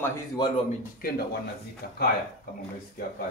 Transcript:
Hizi wale Wamijikenda wanaziita kaya, kama umesikia kaya.